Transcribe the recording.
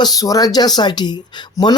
स्वराज्यासाठी. म्हणून.